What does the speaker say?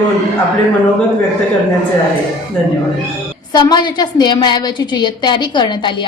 आपले मनोगत व्यक्त करण्याचे आहे. धन्यवाद. समाजाच्या स्नेह मेळाव्याची जय्यत तयारी करण्यात आली.